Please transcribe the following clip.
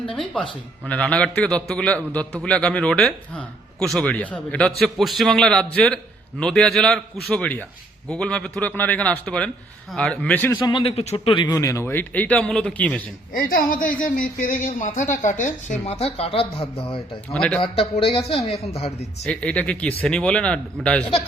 নেমেই পাশেই। মানে রানাঘাট থেকে দত্তপুলিয়াগামী রোডে। হ্যাঁ। কুশোবেড়িয়া। এটা হচ্ছে পশ্চিমবাংলা রাজ্যের নদিয়া জেলার কুশোবেড়িয়া। গুগল ম্যাপের থ্রু আপনারা এখানে আসতে পারেন। আর মেশিন সম্বন্ধে একটু ছোট্ট রিভিউ নিয়ে নেবো। এইটা মূলত কি মেশিন? এইটা আমাদের এই যে পেরেকের মাথাটা কাটে, সেই মাথা কাটার ধার দেওয়া এটাই। আমার ধারটা পড়ে গেছে, আমি এখন ধার দিচ্ছি। এইটাকে কি সেনি বলে না ডাইস? এটা।